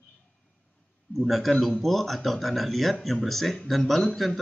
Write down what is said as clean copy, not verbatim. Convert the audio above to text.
Gunakan lumpur atau tanah liat yang bersih dan balutkan.